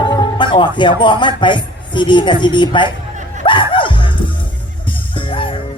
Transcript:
มันออกเขียวบอกมันไปซีดีกับซีดีไป